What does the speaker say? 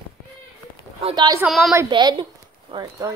Hi guys, I'm on my bed. Alright, going.